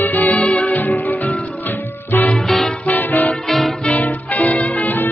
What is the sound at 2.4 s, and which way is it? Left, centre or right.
Music, centre.